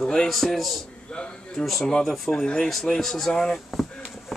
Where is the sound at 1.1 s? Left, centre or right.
Left.